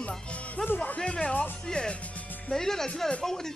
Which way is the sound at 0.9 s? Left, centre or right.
Left.